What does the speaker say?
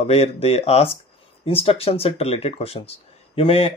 where they ask instruction set related questions. You may